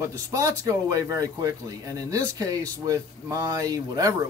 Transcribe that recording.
But the spots go away very quickly. And in this case, with my whatever it